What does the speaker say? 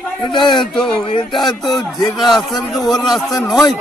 এটা তো যেটা রাস্তা ওর রাস্তা নয়।